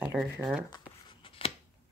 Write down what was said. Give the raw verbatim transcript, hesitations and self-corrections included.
Better here.